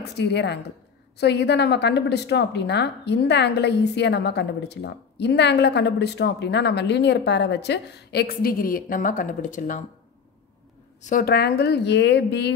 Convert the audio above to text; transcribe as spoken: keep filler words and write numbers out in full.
Exterior angle. So இதை நம்ம கண்டுபிடிச்சிட்டோம் அப்படின்னா இந்த ஆங்கிளை ஈஸியாக நம்ம கண்டுபிடிச்சிடலாம். இந்த ஆங்கிளை கண்டுபிடிச்சிட்டோம் அப்படின்னா நம்ம லீனியர் பேரை வச்சு எக்ஸ் டிகிரி நம்ம கண்டுபிடிச்சிடலாம். So triangle A B.